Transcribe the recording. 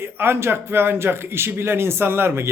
Ancak ve ancak işi bilen insanlar mı?